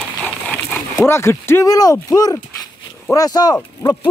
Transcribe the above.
Kurang gede kuwi lho, Bur. Ora iso mlebu.